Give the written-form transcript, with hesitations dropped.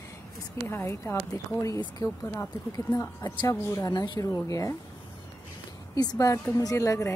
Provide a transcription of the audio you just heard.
इसकी हाइट आप देखो और इसके ऊपर आप देखो कितना अच्छा बूर आना शुरू हो गया है। इस बार तो मुझे लग रहा है।